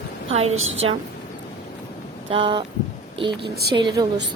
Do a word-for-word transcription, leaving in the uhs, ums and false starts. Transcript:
Paylaşacağım. Daha ilginç şeyler olursa.